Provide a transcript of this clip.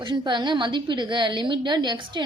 Question பாருங்கள். மதிப்பிடுக. Limit X.